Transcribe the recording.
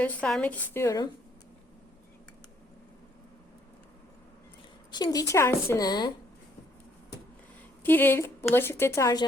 Göstermek istiyorum. Şimdi içerisine Pril bulaşık deterjanı.